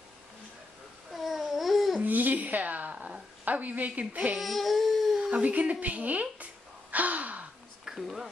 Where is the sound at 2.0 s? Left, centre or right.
Right.